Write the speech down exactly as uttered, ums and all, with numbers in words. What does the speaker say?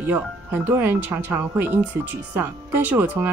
右。很多人常常会因此沮丧，但是我从来。